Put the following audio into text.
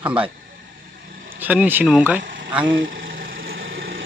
Hambai. Sir, nini sinimung khai? Ang.